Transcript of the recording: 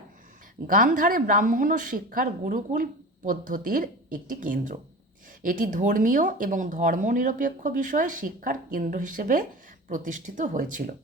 গান্ধারে ব্রাহ্মণ্য শিক্ষার গুরুকুল পদ্ধতির একটি কেন্দ্র। এটি ধর্মীয় এবং ধর্মনিরপেক্ষ বিষয়ে শিক্ষার কেন্দ্র হিসেবে প্রতিষ্ঠিত হয়েছিল।